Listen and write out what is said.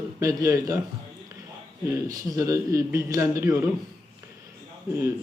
Medyayla sizlere bilgilendiriyorum.